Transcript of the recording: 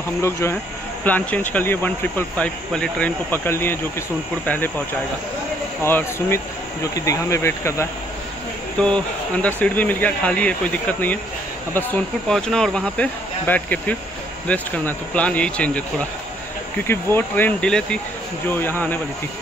हम लोग जो है प्लान चेंज कर लिए, 1555 वाली ट्रेन को पकड़ लिए जो कि सोनपुर पहले पहुंचाएगा, और सुमित जो कि दीघा में वेट कर रहा है। तो अंदर सीट भी मिल गया, खाली है, कोई दिक्कत नहीं है। अब बस सोनपुर पहुंचना और वहाँ पे बैठ के फिर रेस्ट करना है। तो प्लान यही चेंज है थोड़ा, क्योंकि वो ट्रेन डिले थी जो यहाँ आने वाली थी।